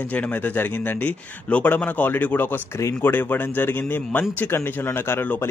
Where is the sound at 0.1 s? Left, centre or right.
Left.